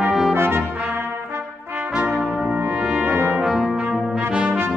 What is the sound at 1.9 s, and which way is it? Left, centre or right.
Brass instrument, right.